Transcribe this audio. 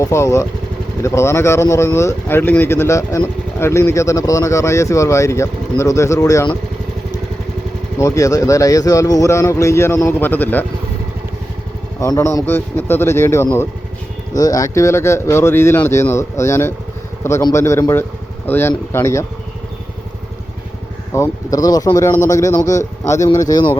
ഓഫാവുക. ഇതിന്റെ പ്രധാന കാരണം എന്ന് പറയുന്നത് ഐഡ്ലിങ് നിൽക്കുന്നില്ല. ഐഡ്ലിങ് നിൽക്കാത്ത തന്നെ പ്രധാന കാരണം IAC valve ആയിരിക്കാം എന്നൊരു ഉദ്ദേശത്തോടു കൂടിയാണ് നോക്കിയത്. എന്തായാലും IAC valve ഊരാനോ clean ചെയ്യാനോ നമുക്ക് പറ്റത്തില്ല. അതുകൊണ്ടാണ് നമുക്ക് ഇത്തരത്തിൽ ചെയ്യേണ്ടി വന്നത്. ഇത് ആക്റ്റീവയിലൊക്കെ വേറൊരു രീതിയിലാണ് ചെയ്യുന്നത്. അത് ഞാൻ ഇത്തരത്തിൽ കംപ്ലൈൻറ്റ് വരുമ്പോൾ അത് ഞാൻ കാണിക്കാം. അപ്പം ഇത്തരത്തിൽ പ്രശ്നം വരികയാണെന്നുണ്ടെങ്കിൽ നമുക്ക് ആദ്യം ഇങ്ങനെ ചെയ്ത് നോക്കണം.